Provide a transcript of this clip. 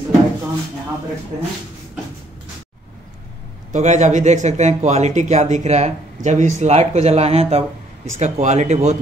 Light को हम यहाँ पर रखते हैं। तो गाइस अभी देख सकते हैं क्वालिटी क्या दिख रहा है। जब इस लाइट को जलाए हैं तब इसका क्वालिटी बहुत।